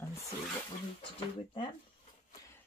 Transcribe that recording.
And see what we need to do with them.